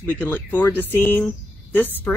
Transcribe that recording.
We can look forward to seeing this spring.